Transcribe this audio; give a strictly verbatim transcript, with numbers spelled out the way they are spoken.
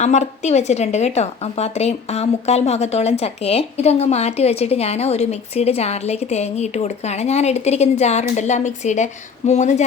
അമർത്തി വെച്ചിട്ടുണ്ട് കേട്ടോ. അപ്പോൾ അത്രയും ആ മുക്കാൽ ഭാഗത്തോളം ചക്കയെ ഇതങ്ങ് മാറ്റി വെച്ചിട്ട് ഞാൻ ഒരു മിക്സിയുടെ ജാറിലേക്ക് തേങ്ങ ഇട്ട് കൊടുക്കുകയാണ്. ഞാൻ എടുത്തിരിക്കുന്ന ജാറുണ്ടല്ലോ, ആ മിക്സിയുടെ മൂന്ന്.